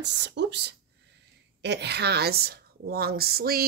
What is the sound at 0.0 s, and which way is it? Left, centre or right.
A woman's voice, right.